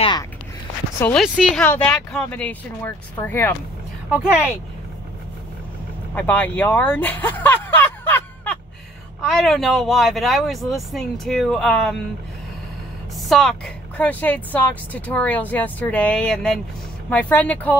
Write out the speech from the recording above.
Back. So let's see how that combination works for him. Okay. I bought yarn. I don't know why, but I was listening to crocheted socks tutorials yesterday, and then my friend Nicole